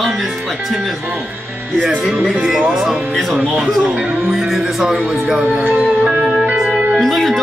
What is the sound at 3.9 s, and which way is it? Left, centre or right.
Speech, centre.